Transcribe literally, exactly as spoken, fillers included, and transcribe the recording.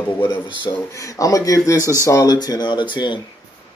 Or whatever. So I'm gonna give this a solid ten out of ten.